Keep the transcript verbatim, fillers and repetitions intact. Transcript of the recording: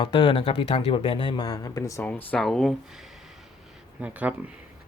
เตอร์นะครับที่ทางทีบอร์ดแบนให้มาเป็น สอง เสา นะครับ